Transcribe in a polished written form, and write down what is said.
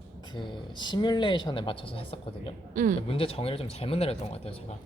그 시뮬레이션에 맞춰서 했었거든요. 근데 문제 정의를 좀 잘못 내렸던 것 같아요, 제가.